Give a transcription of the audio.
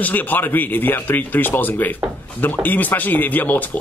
A Pot of Greed if you have three spells engraved, especially if you have multiple.